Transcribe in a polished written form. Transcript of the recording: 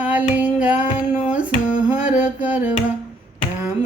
કાલિંગાનો સંહાર કરવા રામ.